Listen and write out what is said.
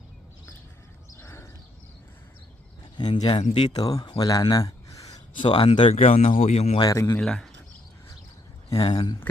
And dyan, dito, wala na. So underground na ho yung wiring nila. Yan.